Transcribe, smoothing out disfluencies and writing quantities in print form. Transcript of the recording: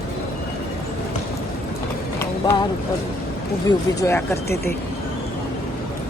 હું બહાર ઉપર ઊભી ઊભી જોયા કરતી હતી.